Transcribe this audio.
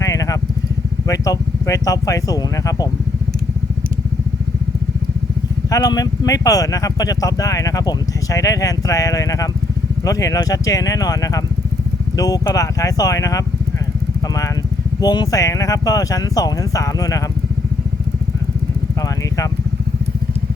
ให้นะครับ ไว้ stop ไฟสูงนะครับผม ถ้าเราไม่เปิดนะครับ ก็จะ stop ได้นะครับ ผมใช้ได้แทนแตรเลยนะครับ รถเห็นเราชัดเจนแน่นอนนะครับ ดูกระบะท้ายซอยนะครับ ประมาณวงแสงนะครับ ก็ชั้น2ชั้น3นู่นนะครับ ประมาณนี้ครับ